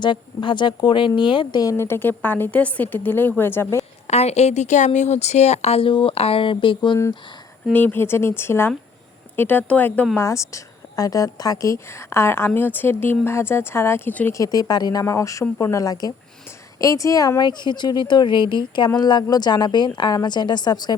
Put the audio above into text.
ভাজা করে নিয়ে দেন এটাকে পানিতে সিটি দিলেই হয়ে যাবে। আর এইদিকে আমি হচ্ছে আলু আর বেগুন নিয়ে ভেজে নিচ্ছিলাম, এটা তো একদম মাস্ট, এটা থাকেই। আর আমি হচ্ছে ডিম ভাজা ছাড়া খিচুড়ি খেতেই পারি না, আমার অসম্পূর্ণ লাগে। এই যে আমার খিচুড়ি তো রেডি, কেমন লাগলো জানাবেন। আর আমার চ্যানেলটা সাবস্ক্রাইব।